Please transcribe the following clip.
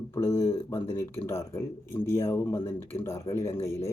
இப்பொழுது வந்து நிற்கின்றார்கள். இந்தியாவும் வந்து நிற்கின்றார்கள் இலங்கையிலே.